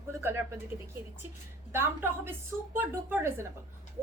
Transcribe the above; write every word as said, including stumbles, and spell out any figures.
গুলো কালার আপনাদেরকে দেখিয়ে দিচ্ছি। দামটা হবে super duper reasonable.